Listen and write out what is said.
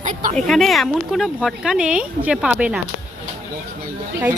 এখানে এমন কোনো ভটকা নেই যে পাবে না। তাই।